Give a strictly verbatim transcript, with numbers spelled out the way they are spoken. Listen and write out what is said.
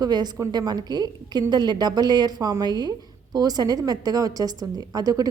వేసుకుంటే మనకి కింద double layer form అయ్యి పూస అనేది మెత్తగా వచ్చేస్తుంది. అదొకటి.